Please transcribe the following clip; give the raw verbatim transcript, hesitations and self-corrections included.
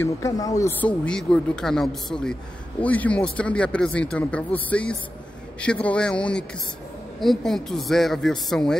No canal, eu sou o Igor do canal Bissolê. Hoje mostrando e apresentando para vocês Chevrolet Onix um ponto zero versão.